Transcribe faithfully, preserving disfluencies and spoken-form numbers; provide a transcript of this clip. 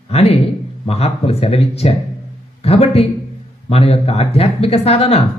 అని మహాత్ములు సెలవిచ్చారు. కాబట్టి మన యొక్క ఆధ్యాత్మిక సాధన.